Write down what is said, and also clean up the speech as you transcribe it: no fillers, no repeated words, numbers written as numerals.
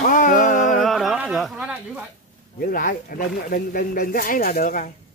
Đó, đó, đó, rồi. Giữ lại, đừng cái ấy là được rồi.